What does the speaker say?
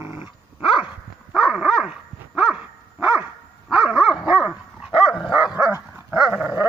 (no speech)